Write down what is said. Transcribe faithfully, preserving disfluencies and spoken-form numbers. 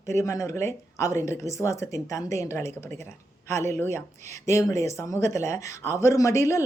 பிரியமானவர்களே, அவர் இன்றைக்கு விசுவாசத்தின் தந்தை என்று அழைக்கப்படுகிறார். ஹல்லேலூயா. தேவனுடைய சமூகத்தில் அவர் மடியில்.